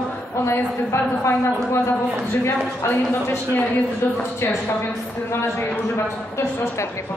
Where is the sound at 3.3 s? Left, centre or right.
Left.